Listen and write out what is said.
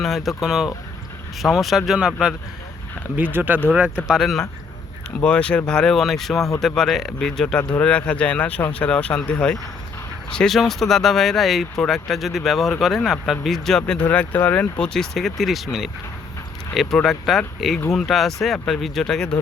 হয়তো কোনো সমস্যার জন্য আপনার বীর্যটা ধরে রাখতে পারেন না, বয়সের ভারেও অনেক সময় হতে পারে বীর্যটা ধরে রাখা যায় না, সংসারে অশান্তি হয়। সেই সমস্ত দাদা ভাইরা এই প্রোডাক্টটা যদি ব্যবহার করেন, আপনার বীর্য আপনি ধরে রাখতে পারবেন 25 থেকে 30 মিনিট। এই প্রোডাক্টটার এই গুণটা আছে, আপনার বীর্যটাকে ধরে।